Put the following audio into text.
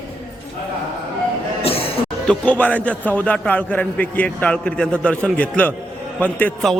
तुकोबारायांच्या 14 टाळकऱ्यांपैकी एक टाळकरी त्यांचं दर्शन घेतलं, पण ते 14.